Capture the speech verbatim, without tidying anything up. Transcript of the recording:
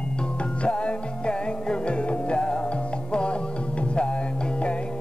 Tie me kangaroo down, boy. Tie me kangaroo.